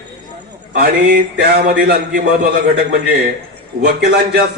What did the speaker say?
आणि त्यामधील आणखी महत्वाचा घटक म्हणजे वकिलांच्या.